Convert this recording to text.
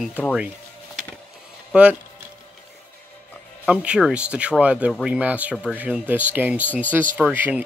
3. But I'm curious to try the remastered version of this game, since this version